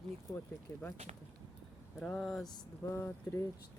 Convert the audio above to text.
Одні котики, бачите? Раз, два, три, чотири.